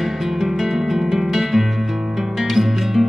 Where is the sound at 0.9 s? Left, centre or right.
Centre.